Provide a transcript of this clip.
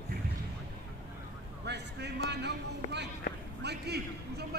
Right, spare man, no, all right. Mikey, who's on?